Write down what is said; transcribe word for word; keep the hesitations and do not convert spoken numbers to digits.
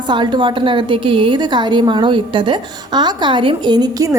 Salt വാട്ടറിനകത്തേക്ക് ഏത് കാര്യമാണോ ഇട്ടത്, ആ കാര്യം എനിക്ക്.